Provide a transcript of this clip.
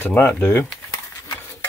To not do.